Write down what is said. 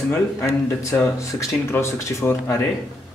And it's a 16 cross 64 array.